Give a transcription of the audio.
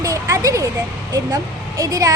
അതിരേത് എന്നും എതിരാ.